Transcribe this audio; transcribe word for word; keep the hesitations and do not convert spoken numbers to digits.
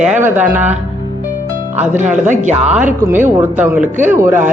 தேவைதானா? அதனால தான் யாருக்குமே ஒருத்தவங்களுக்கு ஒரு.